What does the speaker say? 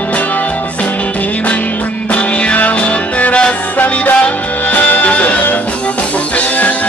Sin ti no encuentro ni otra salida.